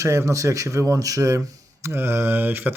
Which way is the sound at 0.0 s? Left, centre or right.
Right.